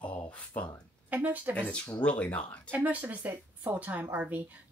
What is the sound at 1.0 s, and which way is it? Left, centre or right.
Speech, right.